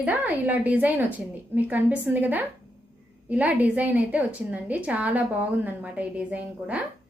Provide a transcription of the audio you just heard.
ఇలా డిజైన్ వచ్చింది, మీకు కనిపిస్తుంది కదా, ఇలా డిజైన్ అయితే వచ్చిందండి. చాలా బాగుందన్నమాట ఈ డిజైన్ కూడా.